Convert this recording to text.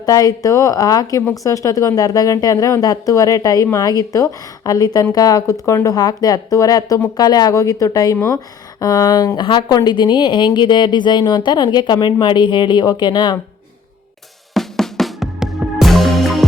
ಇತ್ತು. ಹಾಕಿ ಮುಗಿಸೋಷ್ಟೊತ್ತಿಗೆ ಒಂದು ಅರ್ಧ ಗಂಟೆ, ಅಂದರೆ ಒಂದು 10:30 ಟೈಮ್ ಆಗಿತ್ತು. ಅಲ್ಲಿ ತನಕ ಕುತ್ಕೊಂಡು ಹಾಕಿದೆ. 10:30, 10:45 ಆಗೋಗಿತ್ತು ಟೈಮು. ಹಾಕ್ಕೊಂಡಿದ್ದೀನಿ. ಹೆಂಗಿದೆ ಡಿಸೈನು ಅಂತ ನನಗೆ ಕಮೆಂಟ್ ಮಾಡಿ ಹೇಳಿ, ಓಕೆನಾ?